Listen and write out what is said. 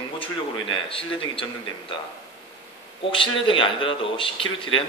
경보 출력으로 인해 실내등이 점등됩니다. 꼭 실내등이 아니더라도 security lamp.